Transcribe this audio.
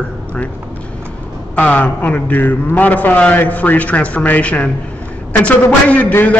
Right? I'm going to do modify, freeze transformation. And so the way you do